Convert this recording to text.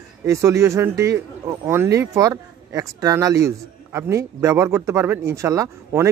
এই সলিউশনটি only for external use, আপনি ব্যবহার করতে পারবেন ইনশাল্লাহ। অনেক।